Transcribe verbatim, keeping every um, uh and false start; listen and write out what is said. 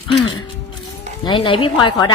ไหนไหนพี่พลอยขอ